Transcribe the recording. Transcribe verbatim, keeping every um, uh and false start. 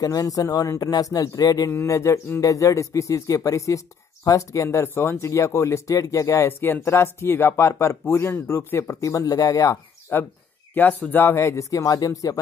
Convention on International Trade in Endangered Species के परिशिष्ट first के अंदर सोहन चिड़िया को लिस्टेड किया गया है। इसके अंतर्राष्ट्रीय व्यापार पर पूर्ण रूप से प्रतिबंध लगाया गया। अब क्या सुझाव है जिसके माध्यम से अपन।